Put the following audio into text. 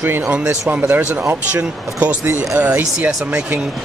Screen on this one, but there is an option. Of course, the ECS are making